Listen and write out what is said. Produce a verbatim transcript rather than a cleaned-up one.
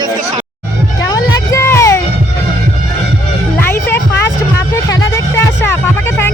কেমন লাগছে? লাইফে ফার্স্ট মাঠে খেলা দেখতে আসা। বাবাকে thank.